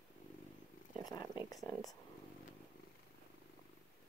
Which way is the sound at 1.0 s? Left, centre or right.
Centre.